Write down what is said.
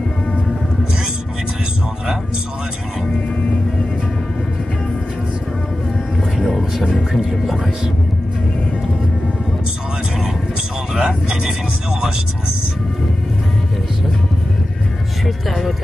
100 metre sonra sola dönün. Makine olmasa mümkün değil, bulamayız. Sola dönün. Sonra hedefinize ulaştınız. Neresi? Şurada.